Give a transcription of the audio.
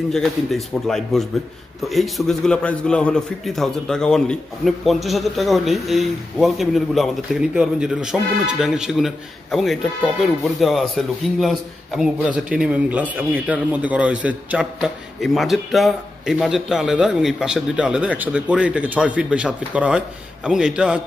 তিন জায়গায় তিনটে স্পট লাইট বসবে। তো এই শোকেসগুলো প্রাইসগুলো হলো 50,000 টাকা অনলি। আপনি 50,000 টাকা হলেই এই ওয়াল ক্যাবিনেটগুলো আমাদের থেকে নিতে পারবেন, যেটা হলো সম্পূর্ণ চিটাঙ্গের সেগুনের। এবং এটা টপের উপরে দেওয়া আছে লুকিং গ্লাস এবং উপরে আছে 10 mm গ্লাস। এবং এটার মধ্যে করা হয়েছে চারটা, এই মাঝেরটা আলাদা এবং এই পাশের দুইটা আলাদা, একসাথে করে এটাকে 6 feet by 7 fit করা হয়। এবং এটা